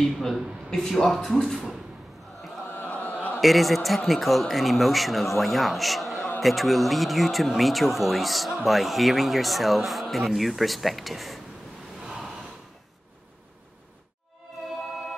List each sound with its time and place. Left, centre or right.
0.0 s speech: centre
2.9 s chant: left
3.3 s speech: centre
12.0 s gasp: centre